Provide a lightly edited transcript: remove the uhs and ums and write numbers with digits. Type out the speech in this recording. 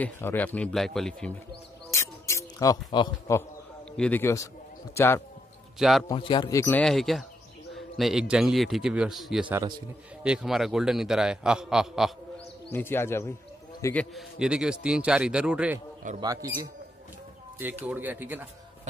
और ये अपनी ब्लैक वाली फीमेल। ओह ओह ओह, ये देखिए बस 4 4 5 यार, एक नया है क्या? नहीं, एक जंगली है, ठीक है व्यूअर्स। ये सारा सीन है। एक हमारा गोल्डन इधर आया, आह आह आह, नीचे आ जा भाई, ठीक है। ये देखिए बस 3-4 इधर उड़ रहे और बाकी के एक तो उड़ गया, ठीक है ना।